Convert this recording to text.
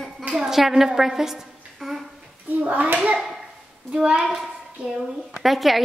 Did you have enough breakfast? Do I look scary? Beckett, are